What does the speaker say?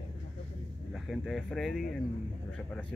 La gente de Freddy en la reparación.